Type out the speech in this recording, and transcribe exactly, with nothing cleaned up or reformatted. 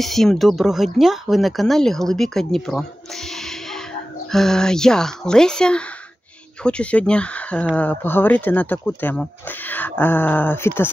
Всім доброго дня! Ви на каналі Голубіка Дніпро. Е, Я Леся і хочу сьогодні е, поговорити на таку тему. Е,